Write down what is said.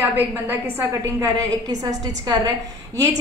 अब एक बंदा किस्सा कटिंग कर रहा है, एक किस्सा स्टिच कर रहा है, ये।